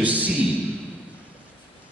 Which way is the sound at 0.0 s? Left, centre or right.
Right.